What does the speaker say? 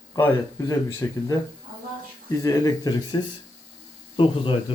Gayet güzel bir şekilde Allah'a şükür. bizi elektriksiz 9 aydır.